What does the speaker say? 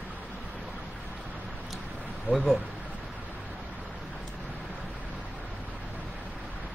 হইব।